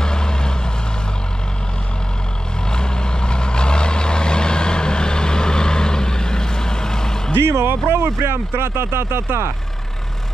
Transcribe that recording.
Дима, попробуй прям тра-та-та-та-та.